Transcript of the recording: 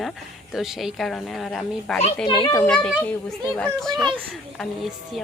তো সেই কারণে আর আমি বাড়িতে নেই, তোমরা দেখেই বুঝতে পারছো। আমি এসেছি।